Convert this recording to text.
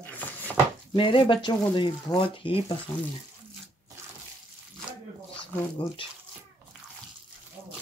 मेरे बच्चों को तो ये बहुत ही पसंद है। So good.